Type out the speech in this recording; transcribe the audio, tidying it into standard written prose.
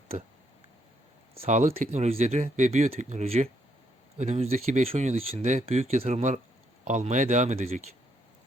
Sağlık teknolojileri ve biyoteknoloji, önümüzdeki 5-10 yıl içinde büyük yatırımlar almaya devam edecek.